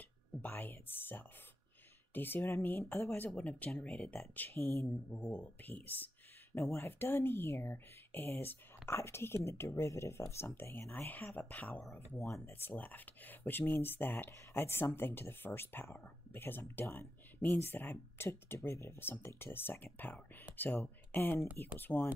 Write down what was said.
by itself. Do you see what I mean? Otherwise, it wouldn't have generated that chain rule piece. Now, what I've done here is I've taken the derivative of something and I have a power of 1 that's left, which means that I had something to the first power because I'm done. It means that I took the derivative of something to the second power. So n equals 1.